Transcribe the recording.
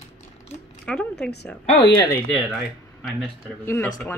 I don't think so. Oh yeah, they did. I missed it. You missed one.